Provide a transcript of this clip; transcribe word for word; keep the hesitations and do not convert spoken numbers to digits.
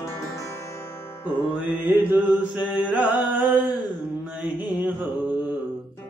कोई दूसरा नहीं होता।